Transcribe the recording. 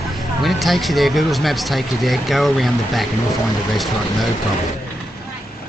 When it takes you there, Google's Maps take you there, go around the back and you'll find the restaurant, no problem.